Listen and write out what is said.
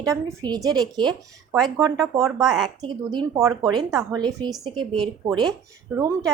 এটা আপনি ফ্রিজে রেখে কয়েক ঘন্টা পর বা 1 থেকে 2 দিন পর করেন, তাহলে ফ্রিজ থেকে বের করে রুম।